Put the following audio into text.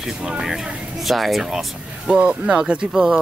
People are weird. Sorry. They're awesome. Well, no, because people